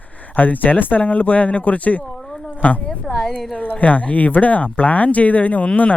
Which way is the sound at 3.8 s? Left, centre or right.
Left.